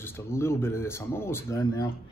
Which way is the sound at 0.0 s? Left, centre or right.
Centre.